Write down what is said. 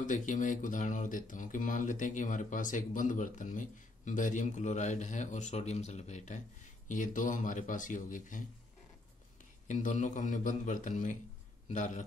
देखिए मैं एक उदाहरण और देता हूँ कि मान लेते हैं कि हमारे पास एक बंद बर्तन में बेरियम क्लोराइड है और सोडियम सल्फेट है, ये दो हमारे पास यौगिक हैं। इन दोनों को हमने बंद बर्तन में डाल रखा।